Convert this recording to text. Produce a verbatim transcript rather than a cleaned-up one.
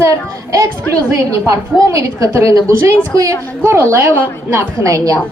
Ексклюзивні парфуми від Катерини Бужинської «Королева натхнення».